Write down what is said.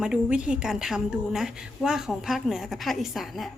มาดูวิธีการทำดูนะ ว่าของภาคเหนือกับภาคอีสานน่ะ